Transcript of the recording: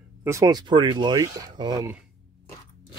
This one's pretty light.